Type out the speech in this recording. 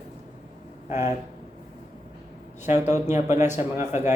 At shoutout nga pala sa mga kagaya.